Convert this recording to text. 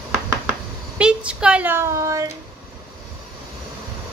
Peach color.